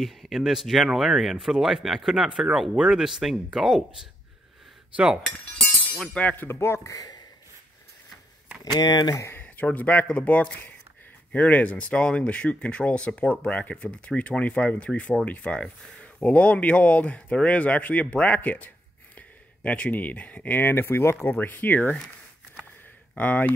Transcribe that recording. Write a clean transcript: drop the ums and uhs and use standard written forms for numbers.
In this general area, and for the life of me, I could not figure out where this thing goes. So, went back to the book, and towards the back of the book, here it is, installing the chute control support bracket for the 325 and 345. Well, lo and behold, there is actually a bracket that you need. And if we look over here, you